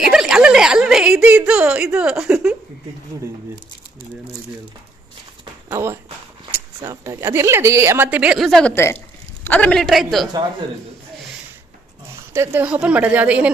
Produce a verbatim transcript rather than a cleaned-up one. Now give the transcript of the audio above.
ಇದ್ರಲ್ಲಿ ಅಲ್ಲಲ್ಲೇ ಅಲ್ಲವೇ ಇದು ಇದು ಇದು ತೆಗ್ದ್ಬಿಡಿ, ಇದು ಇದೇನೋ ಇದೆಯಲ್ಲ. ಅವ್ವ ಸಾಫ್ಟ್ ಆಗಿ ಅದು ಇರಲಿ, ಅದು ಮತ್ತೆ ಬೇ ಯೂಸ್ ಆಗುತ್ತೆ. ಅದ್ರ ಮೇಲೆ ಇಟ್ಟರೆ ಆಯ್ತು. ಚಾರ್ಜರ್ ಇದು. ಓಪನ್ ಮಾಡೋದು ಅದು ಏನೇನು.